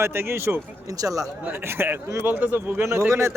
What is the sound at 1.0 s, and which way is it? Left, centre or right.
Speech, right.